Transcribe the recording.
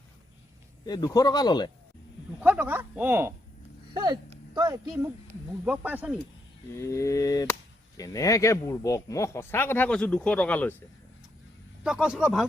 এই 200 টকা ল'লে। 200 টকা? অঁ। এই, তই কি মোক বুৰ্বক পাইছ নি? এই কেনেকে বুৰ্বক, মই সঁচা কথা কৈছোঁ, 200 টকা লৈছে। তই কচোন ক ভাল।